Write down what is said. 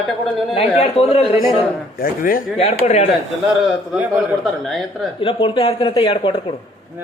92 ತೊಂದ್ರಲ್ರಿ. ಯಾಕ್ರಿ? ಎರಡು ಕೊಡ್ರಿ, ಎರಡು. ಕೊಡ್ತಾರ ನ್ಯಾಯ ಹತ್ರ. ಇಲ್ಲ, ಫೋನ್ ಪೇ ಹಾಕ್ತೀನಂತ, ಎರಡು ಕ್ವಾರ್ಟರ್ ಕೊಡು.